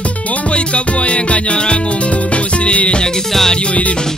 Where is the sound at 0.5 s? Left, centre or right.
Left.